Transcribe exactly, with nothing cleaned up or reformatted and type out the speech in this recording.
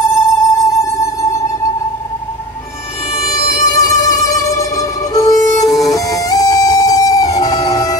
(no speech)